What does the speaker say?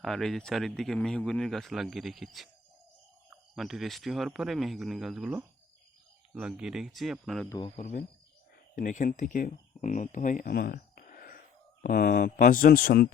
আর এই যে চারিদিকে মেহগনির গাছ লাগিয়ে রেখেছি, মাটি রেস্টি হওয়ার পরে মেহগনি গাছগুলো লাগিয়ে রেখেছি। আপনারা দোয়া করবেন যেন এখান থেকে উন্নত হয়। আমার পাঁচজন সন্তান।